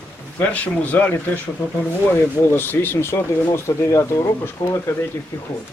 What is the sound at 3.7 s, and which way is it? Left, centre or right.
Speech, left.